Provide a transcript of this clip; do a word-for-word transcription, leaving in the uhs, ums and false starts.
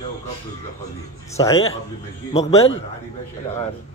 كفر الزقازيق. صحيح؟ قبل مجيء مقبل؟ علي باشا. أنا عارف.